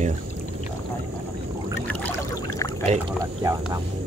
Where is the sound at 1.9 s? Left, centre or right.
Centre.